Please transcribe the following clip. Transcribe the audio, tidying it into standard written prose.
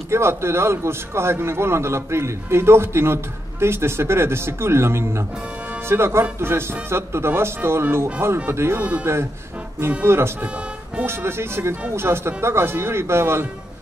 Kevadtööde algus 23. aprillil. Ei tohtinud teistesse peredesse külla minna. Seda kartuses sattuda vastuollu halbade jõudude ning võõrastega. 676 aastat tagasi jüripäeval.